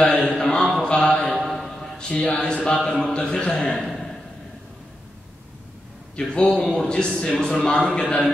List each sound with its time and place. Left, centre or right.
0.0 s mantra: centre
0.8 s a sound: centre
1.5 s speech: centre
3.8 s a sound: centre
6.1 s a man's voice: centre
7.9 s mantra: left